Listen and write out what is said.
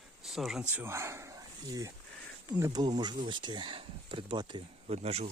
Саджанцю. І не було можливості придбати ведмежу.